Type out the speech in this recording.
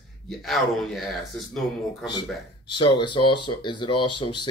You're out on your ass. There's no more coming back. So is it also